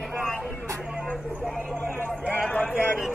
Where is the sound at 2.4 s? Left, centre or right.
Left.